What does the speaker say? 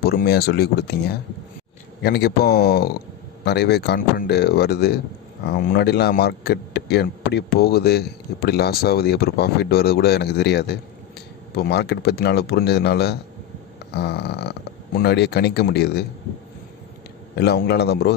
பொறுமையாக சொல்லி கொடுத்தீங்க. எனக்கு இப்போ நிறையவே கான்ஃபிடென்ட் வருது. முன்னாடிலாம் மார்க்கெட் எப்படி போகுது, எப்படி லாஸ் ஆகுது, எப்படி ப்ராஃபிட் வருது கூட எனக்கு தெரியாது. இப்போ மார்க்கெட் பற்றினால புரிஞ்சதுனால முன்னாடியே கணிக்க முடியுது. எல்லாம் உங்களால் தான் ப்ரோ.